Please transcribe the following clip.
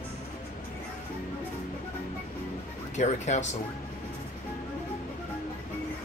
Gary Castle.